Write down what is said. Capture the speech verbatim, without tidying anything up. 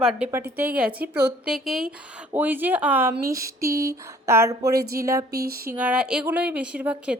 Birthday পার্টিতেই গেছি, প্রত্যেকেই ওই যে মিষ্টি, তারপরে জিলাপি, সিঙাড়া এগুলোই বেশিরভাগ খেতে।